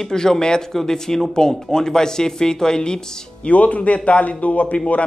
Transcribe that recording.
Geométrico eu defino o ponto onde vai ser feito a elipse. E outro detalhe do aprimoramento.